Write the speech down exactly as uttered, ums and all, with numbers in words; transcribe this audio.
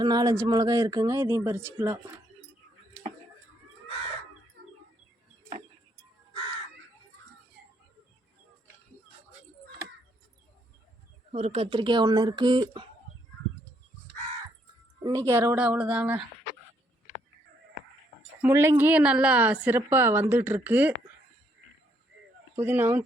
நாலஞ்சு மிளகாய் இருக்குங்க, இதையும் பறிச்சுக்கலாம். ஒரு கத்திரிக்காய் ஒன்று இருக்குது. இன்றைக்கி அறுவடை அவ்வளோதாங்க. முள்ளங்கியும் நல்லா சிறப்பாக வந்துகிட்ருக்கு. புதினாவும்.